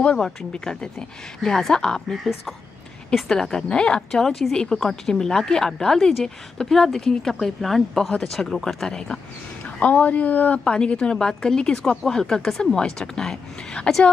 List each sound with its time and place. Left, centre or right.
0.2 s speech: centre
4.2 s speech: centre
8.9 s speech: centre
9.8 s speech: left
10.6 s speech: centre